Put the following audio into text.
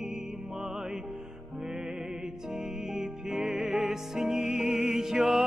Эти песни я.